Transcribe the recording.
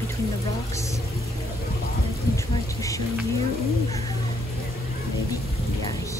Between the rocks. Let me try to show you. Ooh, maybe, yeah.